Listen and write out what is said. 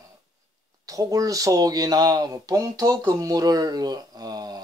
토굴속이나 봉토 건물을.